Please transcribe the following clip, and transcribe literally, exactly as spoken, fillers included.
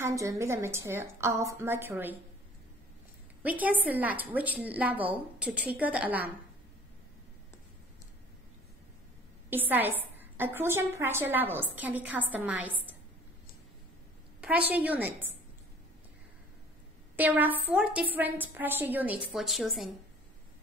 Hundred millimeters of mercury. We can select which level to trigger the alarm. Besides, occlusion pressure levels can be customized. Pressure units. There are four different pressure units for choosing.